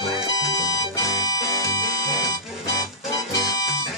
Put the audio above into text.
(no speech)